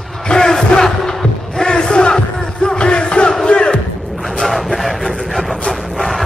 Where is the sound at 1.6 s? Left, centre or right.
Left.